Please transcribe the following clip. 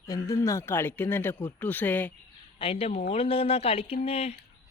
എന്തെന്നാ കളിക്കുന്നെന്റെ കുട്ടൂസേ? അതിന്റെ മോളിൽ നിന്നാ കളിക്കുന്നേ.